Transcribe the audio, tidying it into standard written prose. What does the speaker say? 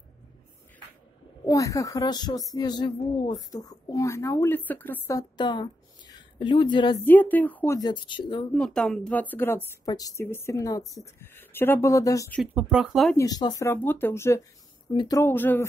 Ой, как хорошо, свежий воздух. Ой, на улице красота. Люди раздетые ходят, ну там 20 градусов почти, 18. Вчера было даже чуть попрохладнее, шла с работы, уже в метро уже.